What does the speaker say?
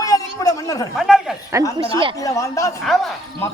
கூட மன்னர்கள். மன்னர்கள். அந்த நாட்டில வாழ்ந்தால் ஆமா.